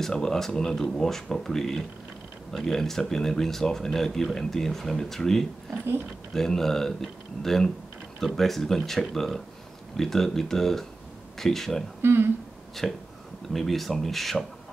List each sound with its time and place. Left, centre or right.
0.0 s speech: centre
12.0 s speech: right
12.8 s speech: centre